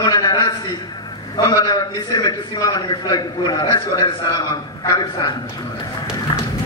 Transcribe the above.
Na rasi kwamba niseme tusimama, nimefurahi kukuona Rais wa Dar es Salaam. Karibu sana Mheshimiwa Rais.